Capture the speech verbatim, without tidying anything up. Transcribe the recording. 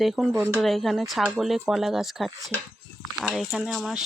দেখুন বন্ধুরা, এখানে ছাগলে কলা গাছ খাচ্ছে, আর এখানে আমার।